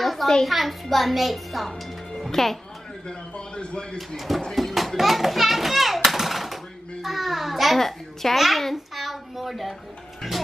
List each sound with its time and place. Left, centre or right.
0.0 s a sound: centre
0.5 s a child's voice: centre
3.1 s speech: left
4.6 s children playing: centre
6.0 s a sound: centre
8.4 s babbling: centre